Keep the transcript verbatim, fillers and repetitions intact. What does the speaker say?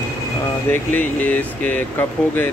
आ, देख ली, ये इसके कप हो गए।